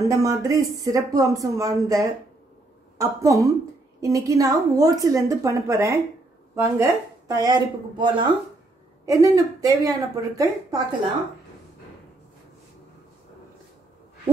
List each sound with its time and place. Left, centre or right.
0.1 s a woman's voice: centre